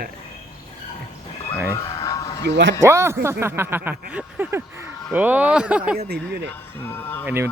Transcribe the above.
ไหน อยู่วัด ว้า โอ้ ถวายกฐินอยู่เนี่ย อันนี้มัน